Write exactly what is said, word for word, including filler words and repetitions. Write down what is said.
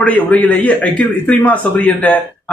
உரையிலேயே இக்ரிமா சப்ரி என்ற.